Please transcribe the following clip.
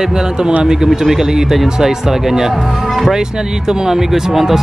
Nga lang to mga amigo, medyo may kaliitan yung size talaga niya. Price niya dito mga amigo is 1,000.